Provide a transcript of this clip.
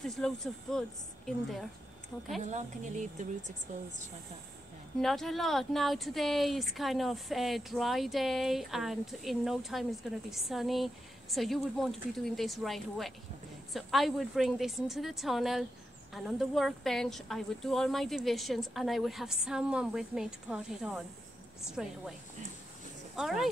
There's loads of buds in there. Okay. And how long can you leave the roots exposed like that? Yeah. Not a lot. Now today is kind of a dry day and in no time it's going to be sunny. So you would want to be doing this right away. Okay. So I would bring this into the tunnel, and on the workbench I would do all my divisions and I would have someone with me to put it on straight away. All right.